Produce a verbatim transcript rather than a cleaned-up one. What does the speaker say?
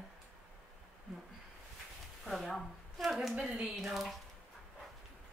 No. Proviamo. Però che bellino.